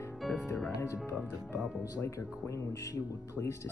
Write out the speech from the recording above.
Lift their eyes above the bubbles like our queen when she would please to.